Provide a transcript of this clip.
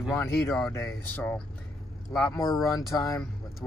You want heat all day, so a lot more run time with